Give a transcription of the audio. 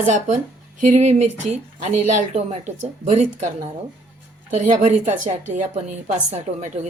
आज आपण हिरवी मिरची आणि लाल टोमॅटोचं भरीत करणार आहोत. तर ह्या भरितासाठी आपण हे 5-6 टोमॅटो.